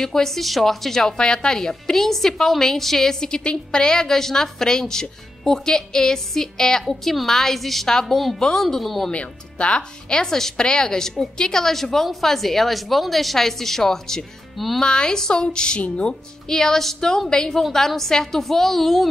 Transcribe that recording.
Com esse short de alfaiataria, principalmente esse que tem pregas na frente, porque esse é o que mais está bombando no momento, tá? Essas pregas, o que que elas vão fazer? Elas vão deixar esse short mais soltinho e elas também vão dar um certo volume.